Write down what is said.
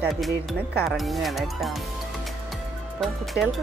അതിലിരുന്ന് കറങ്ങുകയാണ് കേട്ടോ. അപ്പോൾ കുട്ടികൾക്ക്.